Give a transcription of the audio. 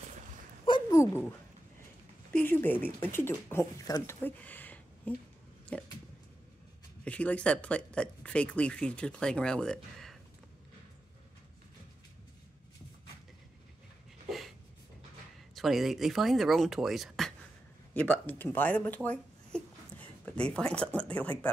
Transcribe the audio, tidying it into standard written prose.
What, boo-boo? Bijou baby, what you do? Oh, you found a toy? Yeah. Yep. If she likes that fake leaf, she's just playing around with it. It's funny, they find their own toys. You can buy them a toy, but they find something that they like better.